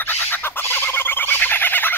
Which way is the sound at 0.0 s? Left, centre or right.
Left.